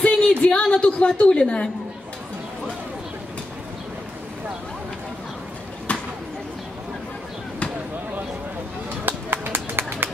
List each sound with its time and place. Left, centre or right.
0.0 s a woman's voice: left
5.9 s a sound: left
9.0 s music: right